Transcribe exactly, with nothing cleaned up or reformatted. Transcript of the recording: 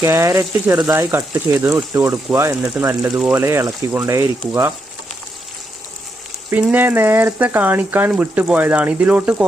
Carrot ചെറുതായി cut ചെയ്ത് ഇട്ട് കൊടുക്കുക. എന്നിട്ട് നല്ലതുപോലെ ഇളക്കിക്കൊണ്ടേയിരിക്കുക. പിന്നെ നേരത്തെ കാണിക്കാൻ വിട്ടുപോയതാണ്, ഇതിലോട്ട്.